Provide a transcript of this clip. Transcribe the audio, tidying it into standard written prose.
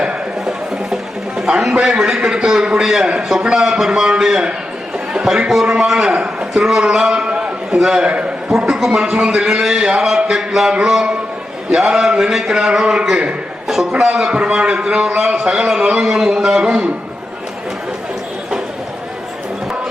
அன்பை வெளிப்படுத்தக்கூடிய சொக்கநாத பெருமானுடைய பரிபூர்ணமான திருவருளால் இந்த புட்டுக்கு மண் சுமந்த நிலையை யாரார் கேட்கிறார்களோ, யாரார் நினைக்கிறார்களோ அவருக்கு சொக்கநாத பெருமானுடைய திருவருளால் சகல நலன்களும் உண்டாகும்.